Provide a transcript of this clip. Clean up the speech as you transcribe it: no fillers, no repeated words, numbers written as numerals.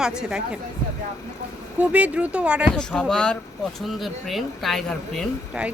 আছে দেখেন, খুবই দ্রুত অর্ডার করতে হবে। সবার পছন্দের print, tiger print.